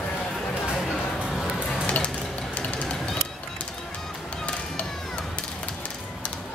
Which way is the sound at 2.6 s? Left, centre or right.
Left.